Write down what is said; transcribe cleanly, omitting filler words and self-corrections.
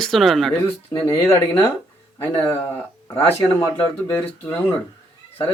అన్నట్టు. నేను ఏది అడిగినా ఆయన రాశిగానే మాట్లాడుతూ బెదిరిస్తూనే ఉన్నాడు. సరే.